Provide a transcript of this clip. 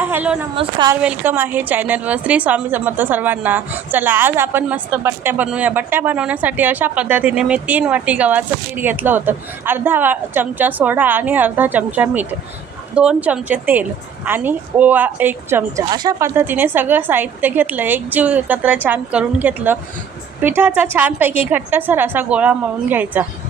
Hello, नमस्कार, welcome आहे चॅनलवर. श्री स्वामी समर्थ सर्वांना. चला, आज आपण मस्त बट्ट्या बनवूया. बट्ट्या बनवण्यासाठी अशा पद्धतीने मी 3 वाटी गव्हाचं पीठ घेतलं होतं, अर्धा चमचा सोडा आणि अर्धा चमचा मीठ, 2 चमचे तेल आणि ओवा 1 चमचा. अशा पद्धतीने सगळं साहित्य घेतलं, एकजीव एकत्र छान करून घेतलं. पिठाचा छानपैकी घट्टसर असा गोळा मळून घ्यायचा.